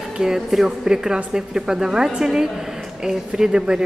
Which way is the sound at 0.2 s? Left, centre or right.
Centre.